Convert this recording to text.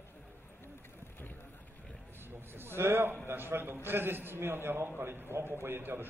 Donc sa sœur, d'un cheval donc très estimé en Irlande par les plus grands propriétaires de